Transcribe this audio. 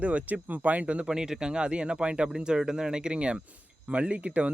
வச்சு பாயிண்ட் வந்து பண்ணிட்டு இருக்காங்க. அது என்ன பாயிண்ட் அப்படின்னு சொல்லிட்டு வந்து நினைக்கிறீங்க? மல்லிக்கிட்ட வந்து.